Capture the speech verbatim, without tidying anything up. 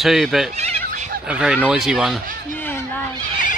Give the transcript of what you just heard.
Too, but a very noisy one. Yeah, loud.